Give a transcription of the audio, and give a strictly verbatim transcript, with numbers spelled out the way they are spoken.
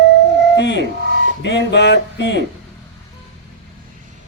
तीन, बिनबाद तीन.